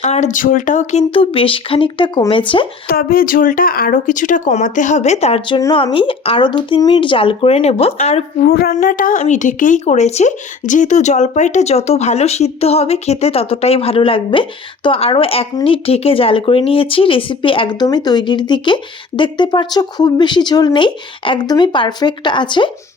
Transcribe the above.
আর ঝোলটাও কিন্তু বেশ খানিকটা কমেছে, তবে ঝোলটা আরও কিছুটা কমাতে হবে, তার জন্য আমি আরও 2-3 মিনিট জাল করে নেব। আর পুরো রান্নাটা আমি ঢেকেই করেছি, যেহেতু জলপাইটা যত ভালো সিদ্ধ হবে খেতে ততটাই ভালো লাগবে। তো আরও 1 মিনিট ঢেকে জাল করে নিয়েছি। রেসিপি একদমই তৈরির দিকে, দেখতে পাচ্ছ খুব বেশি ঝোল নেই, একদমই পারফেক্ট আছে।